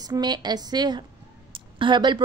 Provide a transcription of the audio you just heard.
इसमें ऐसे हर्बल।